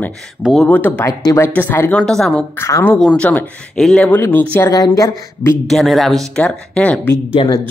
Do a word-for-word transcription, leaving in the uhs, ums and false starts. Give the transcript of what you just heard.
বই বই তো বাইতে বাইতে চার ঘন্টা যামু, খামু কোন সময়? এইলে বলি মিক্সার গ্রাইন্ডার বিজ্ঞানের আবিষ্কার, হ্যাঁ, বিজ্ঞানের।